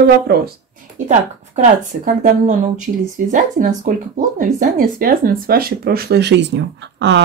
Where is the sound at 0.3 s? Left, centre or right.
Right.